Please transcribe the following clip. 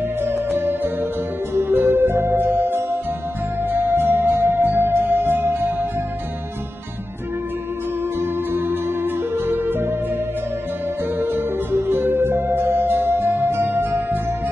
(no speech)